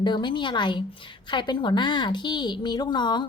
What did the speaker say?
เดิมไม่มีอะไร ใครเป็นหัวหน้าที่มีลูกน้อง